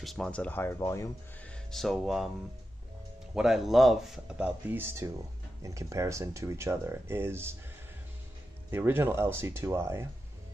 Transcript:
Response at a higher volume. So what I love about these two in comparison to each other is the original LC2i.